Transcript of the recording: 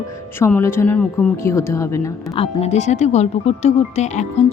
সমালোচনার মুখোমুখি হতে হবে না। আপনাদের সাথে গল্প করতে করতে এখন।